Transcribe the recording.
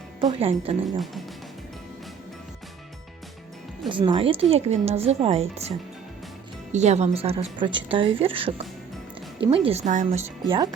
Погляньте на нього. Знаєте, як він називається? Я вам зараз прочитаю віршик, і ми дізнаємось, як